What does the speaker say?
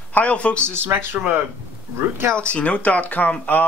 Hi all folks, this is Max from RootGalaxyNote.com.